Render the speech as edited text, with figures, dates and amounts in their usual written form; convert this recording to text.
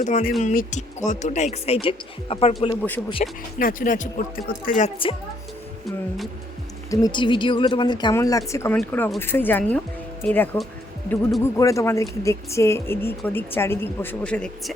তোমাদের মিটি কতটা এক্সাইটেড, পাপার কোলে বসে বসে নাচু নাচু করতে করতে যাচ্ছে। তো মিটির ভিডিওগুলো তোমাদের কেমন লাগছে কমেন্ট করে অবশ্যই জানিও। এই দেখো ডুগু ডুগু করে তোমাদেরকে দেখছে, এদিক ওদিক চারিদিক বসে বসে দেখছে।